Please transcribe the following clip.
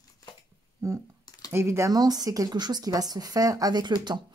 Évidemment, c'est quelque chose qui va se faire avec le temps.